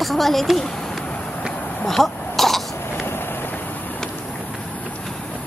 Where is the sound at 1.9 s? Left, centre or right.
Centre.